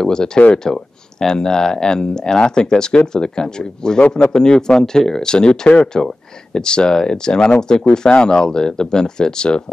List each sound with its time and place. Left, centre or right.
0.0 s speech: centre